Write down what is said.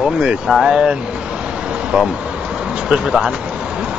Warum nicht? Nein. Komm. Sprich mit der Hand.